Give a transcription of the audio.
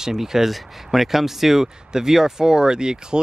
Because when it comes to the VR4, the